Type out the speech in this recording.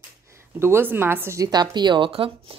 Duas massas de tapioca.